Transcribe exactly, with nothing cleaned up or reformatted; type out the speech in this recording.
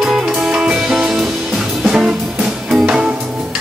(no speech)